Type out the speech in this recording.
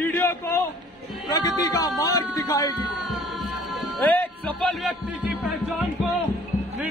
पीढ़ियों को प्रगति का मार्ग दिखाएगी। एक सफल व्यक्ति की पहचान को।